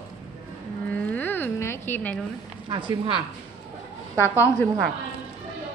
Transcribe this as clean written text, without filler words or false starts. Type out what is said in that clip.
เนื้อครีมไหนดูนะ อ่ะชิมค่ะ ตากล้องชิมค่ะ